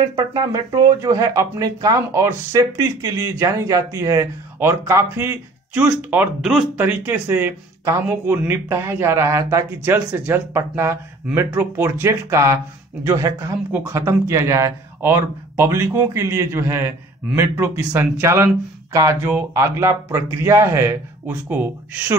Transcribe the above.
Patna metro जो है अपने काम और सेफ्टी के लिए जानी जाती है और काफ़ी चुस्त और दुरुस्त तरीके से कामों को निपटाया जा रहा है ताकि जल्द से जल्द पटना मेट्रो प्रोजेक्ट का जो है काम को ख़त्म किया जाए और पब्लिकों के लिए जो है मेट्रो की संचालन का जो अगला प्रक्रिया है उसको शुरू।